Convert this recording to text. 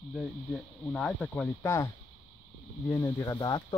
Di un'alta qualità viene diradato.